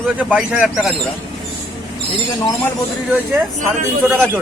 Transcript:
রয়েছে 22,000 টাকা জোড়া। এদিকে নর্মাল বদ্রি রয়েছে 350 টাকা জোড়া।